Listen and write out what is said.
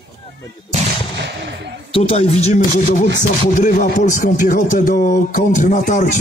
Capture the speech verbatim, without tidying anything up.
Tutaj widzimy, że dowódca podrywa polską piechotę do kontrnatarcia.